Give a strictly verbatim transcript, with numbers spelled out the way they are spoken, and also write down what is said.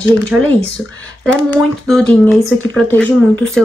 Gente, olha isso. Ela é muito durinha, isso aqui protege muito o seu